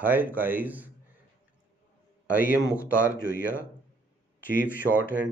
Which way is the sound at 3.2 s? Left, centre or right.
Left.